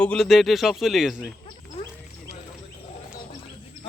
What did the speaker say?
ওগুলো দিয়ে সব চলে গেছে।